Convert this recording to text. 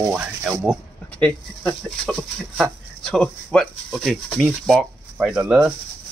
Elmo. Okay. So what? Okay, minced pork $5.